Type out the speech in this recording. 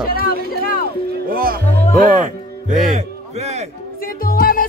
Geral, vem geral. Ó, vem, vem. Se tu ama.